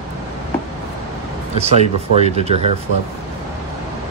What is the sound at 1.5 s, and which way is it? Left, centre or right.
Speech, right.